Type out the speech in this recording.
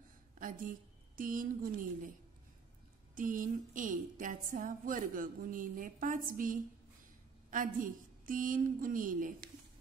अधिक 3 गुणिले 3a त्याचा वर्ग गुणिले 5b अधिक 3 गुणिले.